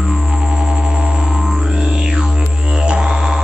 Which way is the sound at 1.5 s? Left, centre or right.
Centre.